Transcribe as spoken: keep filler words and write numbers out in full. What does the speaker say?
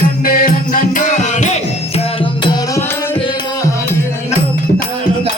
நன்னே நன்னானே.